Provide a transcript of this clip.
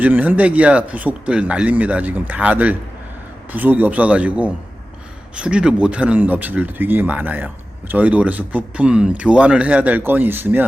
요즘 현대기아 부속들 난립니다. 지금 다들 부속이 없어가지고 수리를 못하는 업체들도 되게 많아요. 저희도 그래서 부품 교환을 해야 될 건이 있으면.